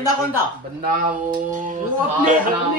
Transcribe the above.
बंदा कौन था? बंदा वो अपने।